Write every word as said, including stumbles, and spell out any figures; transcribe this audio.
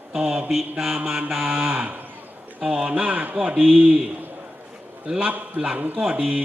ต่อบิดามารดา ต่อหน้าก็ดี ลับหลังก็ดี